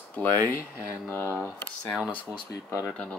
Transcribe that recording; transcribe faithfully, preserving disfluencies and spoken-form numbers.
Display and uh, sound is supposed to be better than the